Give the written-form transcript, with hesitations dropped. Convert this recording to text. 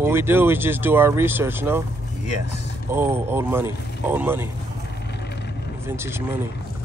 What we do is just do our research, no? Yes. Oh, old money. Old money. Vintage money.